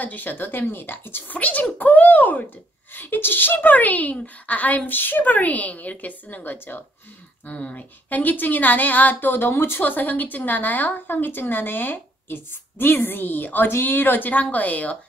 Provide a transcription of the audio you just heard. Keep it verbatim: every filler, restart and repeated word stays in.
써주셔도 됩니다. It's freezing cold. It's shivering. I'm shivering. 이렇게 쓰는 거죠. 음, 현기증이 나네. 아, 또 너무 추워서 현기증 나나요? 현기증 나네. It's dizzy. 어질어질한 거예요.